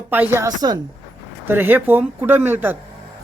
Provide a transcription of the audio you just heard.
पाहिजे असन तर हे फोम कुठं मिळतात?